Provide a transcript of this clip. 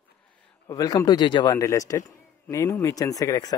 Welcome to Jai Jawan real estate. నేను మీ Chandrasekhar X.